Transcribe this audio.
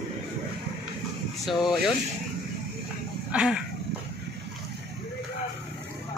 So, ayun.